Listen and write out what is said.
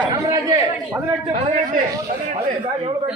18 18.